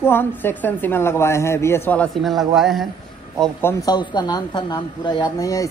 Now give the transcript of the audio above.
को हम section cement लगवाए हैं, ABS वाला सीमेंट लगवाए हैं। और कौन सा उसका नाम था, नाम पूरा याद नहीं है।